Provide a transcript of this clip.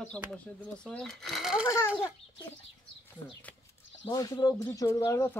تا ماشین دمسایه. ما تو برو بدو چورو بردا.